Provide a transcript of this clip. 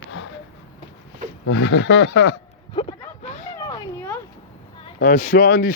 Adam zombi mi oynuyor? Ha, şu an.